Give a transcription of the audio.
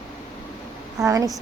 അവന്.